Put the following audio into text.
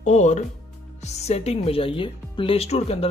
और सेटिंग में जाइए, प्ले स्टोर के अंदर।